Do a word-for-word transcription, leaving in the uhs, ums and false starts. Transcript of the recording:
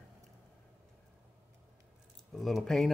A little paint.